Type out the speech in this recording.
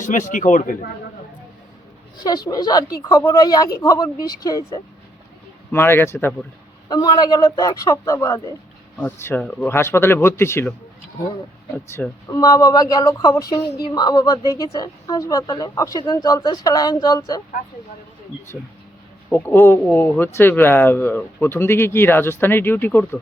শেষমেশ কি খবর পেলেন? শেষমেশ আর কি খবর, ওই একই খবর, বিষ খেয়েছে। মারা গেছে তারপরে? মারা গেল তো এক সপ্তাহ বাদে। আচ্ছা, ও হাসপাতালে ভর্তি ছিল? আচ্ছা। মা বাবা গেল খবর শুনে গিয়ে, মা বাবা দেখেছে হাসপাতালে অক্সিজেন চলছে, স্যালাইন চলছে। আচ্ছা, ও ও ও হচ্ছে প্রথম দিকে কি রাজস্থানে ডিউটি করতো?